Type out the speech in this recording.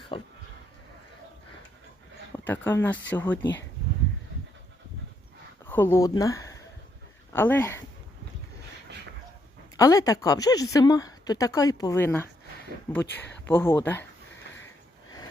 Отака в нас сьогодні холодна, але така, вже ж зима, то така і повинна бути погода.